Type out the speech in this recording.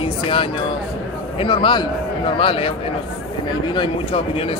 15 años. Es normal, es normal. En el vino hay muchas opiniones.